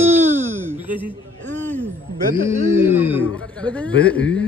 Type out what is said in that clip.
Because it's Brother.